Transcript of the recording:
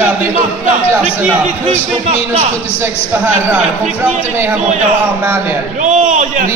I öppna klasserna, plus och minus 76 för herrar. Kom fram till mig här borta och anmäl er. Bra.